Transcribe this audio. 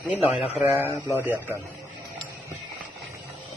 นิดหน่อยนะครับ รอเดือดก่อน